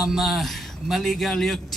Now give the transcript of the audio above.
Maligalyuk.